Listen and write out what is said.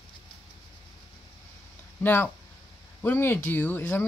Now, what I'm going to do is I'm